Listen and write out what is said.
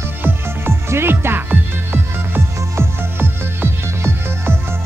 Dritta.